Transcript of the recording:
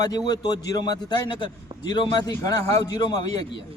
જેવું હોય તો જ જીરોમાંથી થાય, નકર જીરોમાંથી ઘણા હાવ જીરોમાં વૈયા ગયા.